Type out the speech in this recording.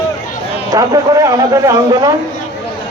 যাতে করে আমাদের আন্দোলন।